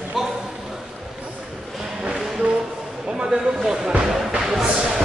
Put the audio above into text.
Und mal den Luft rausmachen.